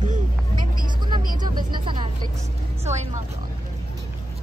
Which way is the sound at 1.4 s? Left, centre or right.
Centre.